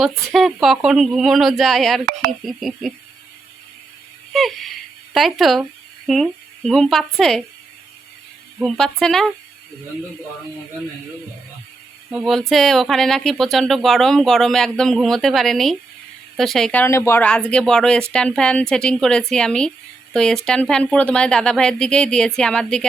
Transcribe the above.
হচ্ছে কখন ঘুমানো যায় আর কি, তাই তো? ঘুম পাচ্ছে? ঘুম পাচ্ছে না? ও বলছে ওখানে নাকি প্রচণ্ড গরম, গরমে একদম ঘুমোতে পারেনি। তো সেই কারণে আজকে বড় stand fan setting করেছি আমি। তো স্ট্যান্ড ফ্যান পুরো তোমাদের দাদা ভাইয়ের দিকেই দিয়েছি, আমার দিকে।